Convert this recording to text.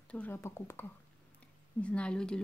Тоже о покупках. Не знаю, люди.